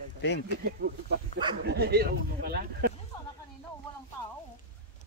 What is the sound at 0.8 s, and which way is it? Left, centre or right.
Speech, right.